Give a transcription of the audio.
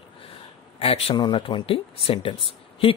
Action ఉన్నటువంటి sentence. He